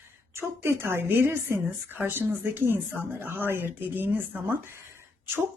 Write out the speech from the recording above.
Çok detay verirseniz karşınızdaki insanlara hayır dediğiniz zaman çok